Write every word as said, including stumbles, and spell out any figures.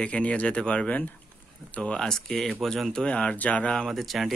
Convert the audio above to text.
দেখে নিয়ে যেতে পারবেন। তো আজকে এ পর্যন্তই। আর যারা আমাদের চ্যানেলটি